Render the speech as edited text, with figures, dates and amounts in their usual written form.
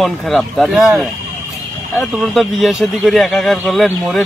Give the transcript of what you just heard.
মন খারাপ জানিস না? তোমরা তো বিয়ে শাদী করে একাকার করলেন, মোরে।